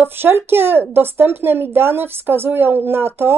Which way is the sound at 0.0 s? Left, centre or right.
Right.